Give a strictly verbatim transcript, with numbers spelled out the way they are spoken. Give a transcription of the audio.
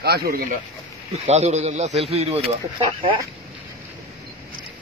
കാശ് കൊടുക്കണ്ട, കാശ് കൊടുക്കണ്ട, സെൽഫി ഇരുപത് രൂപ.